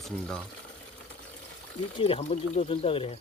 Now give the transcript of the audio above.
습니다. 일주일에 한 번 정도 준다 그래.